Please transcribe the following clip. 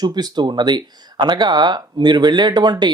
చూపిస్తూ ఉన్నది. అనగా మీరు వెళ్ళేటువంటి